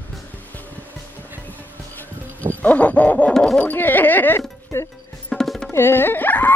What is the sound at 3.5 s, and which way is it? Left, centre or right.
Speech, left.